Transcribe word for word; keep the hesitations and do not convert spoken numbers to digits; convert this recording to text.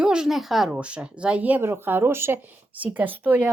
Надіжне, хороше. За євро хороше, сіка стояло.